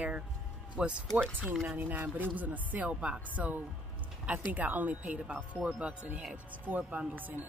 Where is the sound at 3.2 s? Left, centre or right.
Right.